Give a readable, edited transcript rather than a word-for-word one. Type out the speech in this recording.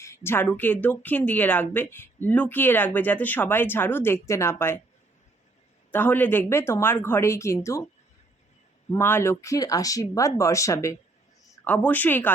ঝাড়ুকে দক্ষিণ দিকে রাখবে, লুকিয়ে রাখবে, যাতে সবাই ঝাড়ু দেখতে না পায়। তাহলে দেখবে তোমার ঘরেই কিন্তু মা লক্ষ্মীর আশীর্বাদ বর্ষাবে। অবশ্যই।